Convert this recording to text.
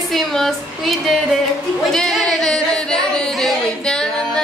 Hicimos, we did it. We did it. We did it.